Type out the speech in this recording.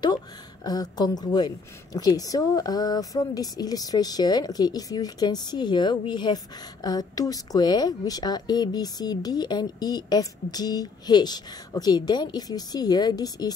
Untuk congruent. Okay, so from this illustration, okay, if you can see here, we have two square which are A, B, C, D and E, F, G, H. Okay, then if you see here, this is